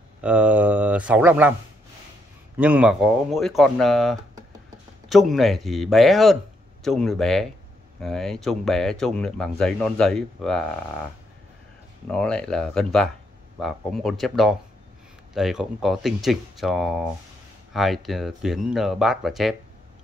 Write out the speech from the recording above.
655. Nhưng mà có mỗi con trung này thì bé hơn, trung thì bé. Đấy, trung bé, trung lại bằng giấy nón giấy và nó lại là gân vải và có một con chép đo. Đây cũng có tinh chỉnh cho hai tuyến bát và chép.